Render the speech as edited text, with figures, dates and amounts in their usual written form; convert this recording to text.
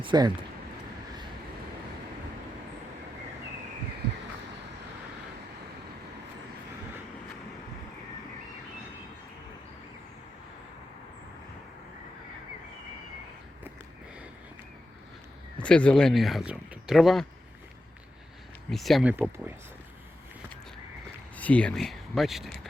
Центр. Це зелений газон. Тут трава місцями по пояс. Сіяний. Бачите, яка?